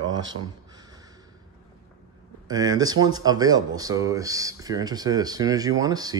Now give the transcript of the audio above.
Awesome. And this one's available, so if you're interested, as soon as you want to see.